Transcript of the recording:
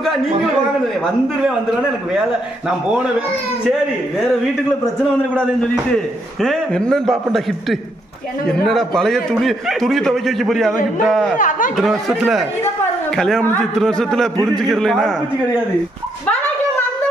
நீங்களும் வாங்க, வந்துருவேன் வந்துருவேன்னு எனக்கு வேலை. நான் போன சரி வேற வீட்டுக்குள்ள பிரச்சனை வந்துடக்கூடாதுன்னு சொல்லிட்டு என்னன்னு பாப்பேன்டா ஹிட்டு. என்னடா பழைய துணி துவைக்க வைக்க போறியா? அதான் ஹிட்டா. இத்தனை வருஷத்துல கல்யாணம் முடிச்சு இத்தனை வருஷத்துல புரிஞ்சுக்கிறலனா கிடையாது.